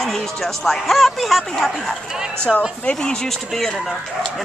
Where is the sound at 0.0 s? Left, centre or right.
Centre.